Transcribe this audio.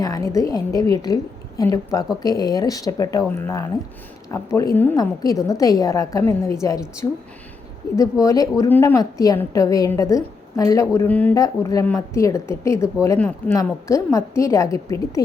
ഞാനിത് എന്റെ വീട്ടിൽ എന്റെ ഉപ്പാക്കൊക്കെ ഏറെ ഇഷ്ടപ്പെട്ട ഒന്നാണ്. അപ്പോൾ ഇന്ന് നമുക്ക് ഇതൊന്ന് തയ്യാറാക്കാം എന്ന് വിചാരിച്ചു. ഇതുപോലെ ഉരുണ്ട മത്തിയാണ് കേട്ടോ വേണ്ടത്. നല്ല ഉരുണ്ട ഉരുളൻ മത്തി എടുത്തിട്ട് ഇതുപോലെ നമുക്ക് മത്തി രാഗിപ്പിടി.